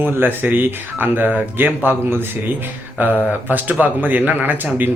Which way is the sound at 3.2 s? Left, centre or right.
Right.